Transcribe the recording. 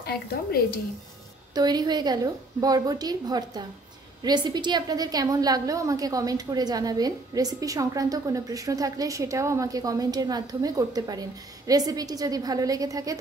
একদম রেডি। তৈরি হয়ে গেল বরবটির ভর্তা। রেসিপিটি আপনাদের কেমন লাগলো আমাকে কমেন্ট করে জানাবেন। রেসিপি সংক্রান্ত কোনো প্রশ্ন থাকলে সেটাও আমাকে কমেন্টের মাধ্যমে করতে পারেন। রেসিপিটি যদি ভালো লেগে থাকে।